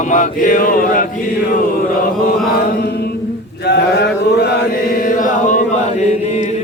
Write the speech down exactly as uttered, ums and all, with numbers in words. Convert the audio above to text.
আমাকেও রাখিও রহমান, যারা কোরআনের আহ্বানে।